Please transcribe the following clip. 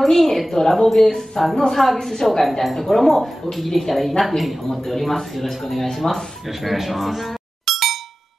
に、ラボベースさんのサービス紹介みたいなところもお聞きできたらいいなっていうふうに思っております。よろしくお願いします。よろしくお願いします。